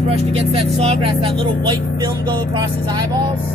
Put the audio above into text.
Brushed against that sawgrass, that little white film go across his eyeballs.